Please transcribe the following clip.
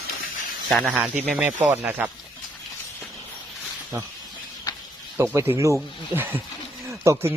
สารอาหารที่แม่แม่ป้อนนะครับ เนาะ ตกไปถึงลูก ตกถึง